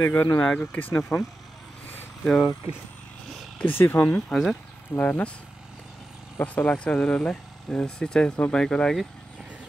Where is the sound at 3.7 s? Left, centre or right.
Left.